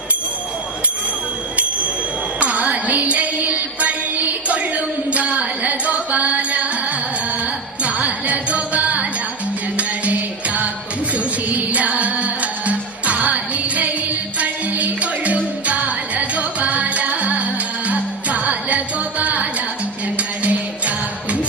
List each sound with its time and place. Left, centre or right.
2.4 s music: right
4.5 s a sound: right
7.9 s music: right
11.1 s music: right